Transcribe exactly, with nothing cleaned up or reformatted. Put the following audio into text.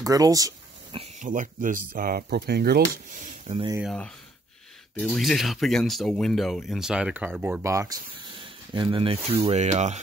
Griddles, elect this uh, propane griddles, and they uh, they leaned it up against a window inside a cardboard box, and then they threw a uh,